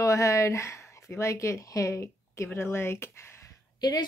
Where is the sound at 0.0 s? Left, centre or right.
Left.